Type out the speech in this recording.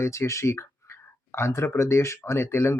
છે શીખ. આંધ્રપ્રદેશ અને તેલંગાણા.